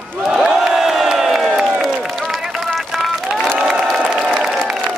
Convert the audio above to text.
今日はありがとうございました。